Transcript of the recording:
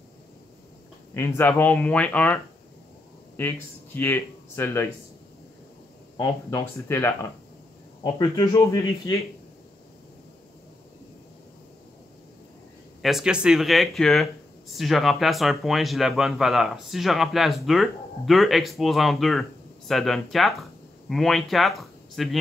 Et nous avons moins 1 x qui est celle-là ici. Donc, c'était la 1. On peut toujours vérifier. Est-ce que c'est vrai que si je remplace un point, j'ai la bonne valeur? Si je remplace 2, 2 exposant 2, ça donne 4. Moins 4, c'est bien.